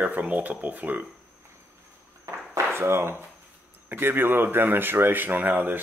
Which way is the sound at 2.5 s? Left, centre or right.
Right.